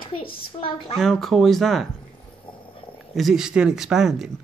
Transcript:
To explode. Like How cool is that? Is it still expanding?